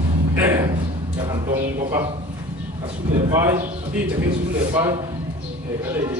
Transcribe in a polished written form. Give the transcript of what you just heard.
Kan han dawng bawk a, ka sum leh pai, a bik takin sum leh pai kan ei.